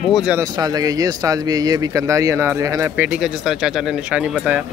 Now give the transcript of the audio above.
बहुत ज़्यादा स्टॉल लगे, ये स्टॉल भी है, ये भी कंधारी अनार जो है ना पेटी का जिस तरह चाचा ने निशानी बताया।